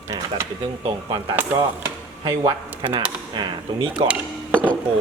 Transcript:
ตัดเป็นเส้นตรงก่อนตัดก็ให้วัดขนาดตรงนี้ก่อนตัวโค